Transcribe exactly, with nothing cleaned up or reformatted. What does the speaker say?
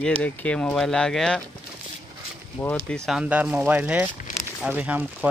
ये देखिए मोबाइल आ गया, बहुत ही शानदार मोबाइल है। अभी हम खोल।